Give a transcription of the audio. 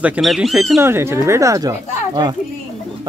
Isso daqui não é de enfeite não, gente. É de verdade, ó. É verdade, olha que lindo.